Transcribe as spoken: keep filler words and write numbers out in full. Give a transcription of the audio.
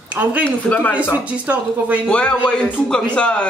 En vrai, il nous faut toutes les suites d'histoire, donc envoyez-nous. Ouais, envoyez tout comme ça.